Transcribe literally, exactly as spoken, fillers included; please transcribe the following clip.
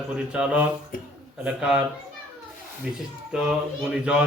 পরিচালক, এলাকার বিশিষ্ট গুণীজন।